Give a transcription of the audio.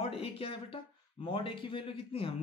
Mod ए क्या है बेटा, मॉड ए की वैल्यू कितनी है?